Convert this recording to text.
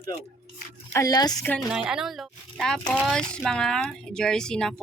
Alaska 9. Anong low? Tapos, mga jersey na.